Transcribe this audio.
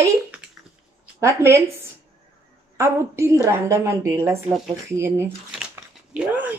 Wat mens? Abo 10 rande Mandela slippe gee nie. Ja.